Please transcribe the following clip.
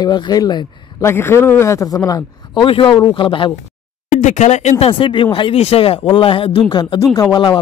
Waa qayli lahayn, laakiin qaylada waxay tartama lahan oo wixii waa lagu kala baxaybo. Midda kale, intaan sii bixin waxaa idiin sheegaa, wallaahi adduunkan wallahi.